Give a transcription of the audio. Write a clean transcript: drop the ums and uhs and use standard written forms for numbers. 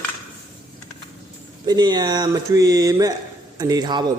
ပင်နီယံမကြွေမဲ့အနေထားပေါ့။